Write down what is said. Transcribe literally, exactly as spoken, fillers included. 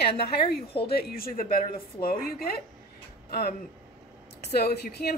And the higher you hold it, usually the better the flow you get. Um, so if you can